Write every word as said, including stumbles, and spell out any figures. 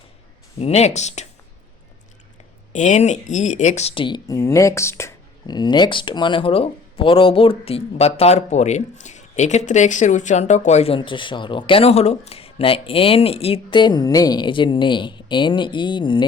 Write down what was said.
Next, N E X T, next. Next মানে হলো পরবর্তী বা তারপরে। এক্ষেত্রে এক্সের উচ্চারণটা কয় যন্ত্রের হলো। কেন হলো না, এন ইতে নে, এই যে নে, এন ই নে।